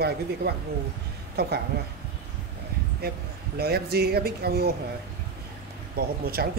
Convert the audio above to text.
Quý vị các bạn cùng tham khảo này. LFG FX Audio, vỏ hộp màu trắng.